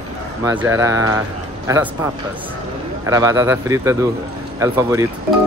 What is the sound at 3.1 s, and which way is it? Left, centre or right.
Speech, centre.